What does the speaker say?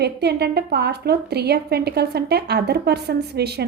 వ్యక్తి ఏంటంటే పాస్ట్లో 3 ఆఫ్ పెంటికల్స్ అంటే అదర్ పర్సన్స్ విషయం.